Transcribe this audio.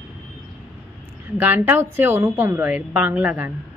গানটা হচ্ছে অনুপম রয়ের বাংলা গান।